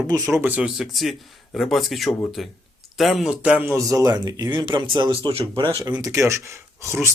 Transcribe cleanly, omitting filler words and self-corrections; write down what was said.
Арбуз робиться ось як ці рибацькі чоботи. Темно-темно-зелений. І він прям цей листочок береш, а він такий аж хрустить.